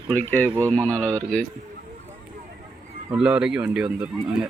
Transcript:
குளிக்க போதுமான அளவு இருக்குது. உள்ள வரைக்கும் வண்டி வந்துடும். அங்கே.